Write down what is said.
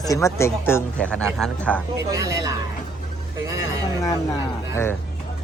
สินมาเต่งตึงแถขนาดหันข้าง เป็นงานหลายๆเป็นงานหลายๆ ทำงานน่ะ เออ